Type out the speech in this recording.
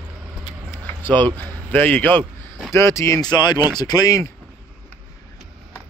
So there you go. Dirty inside, wants a clean.